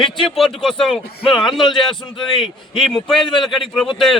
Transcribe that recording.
మిర్చి బోర్డు కోసం మనం ఆందోళన చేయాల్సి ఉంటుంది. ఈ 35,000 కాడికి ప్రభుత్వం.